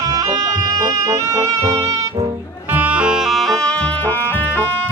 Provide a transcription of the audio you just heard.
(no speech)